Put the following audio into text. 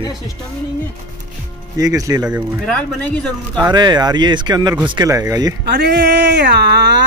System ही नहीं है। ये किस लिए लगे हुए हैं? फिलहाल बनेगी जरूर। अरे यार ये इसके अंदर घुस के लगेगा ये। अरे यार।